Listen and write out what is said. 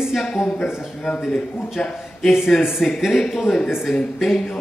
Conversacional de la escucha es el secreto del desempeño.